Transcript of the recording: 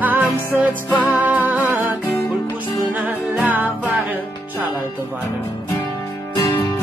Am să-ți fac culcuș până la vară, cealaltă vară.